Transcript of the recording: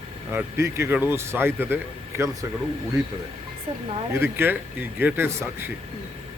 ಟೀಕೆಗಳು ಸಾಯ್ತದೆ, ಕೆಲಸಗಳು ಉಳೀತದೆ. ಸರ್, ನಾಳೆ ಇದಕ್ಕೆ ಈ ಗೇಟೇ ಸಾಕ್ಷಿ.